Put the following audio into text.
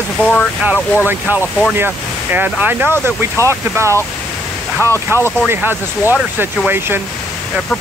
Reservoir out of Orland, California. And I know that we talked about how California has this water situation.